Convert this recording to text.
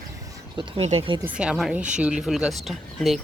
প্রথমে দেখাইতেছি আমার এই শিউলি ফুল গাছটা। দেখুন।